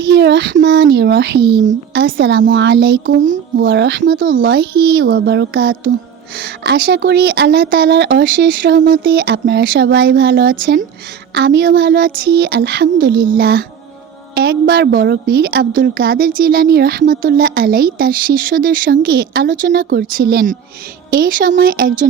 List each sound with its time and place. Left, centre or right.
0.0 s a woman's voice: right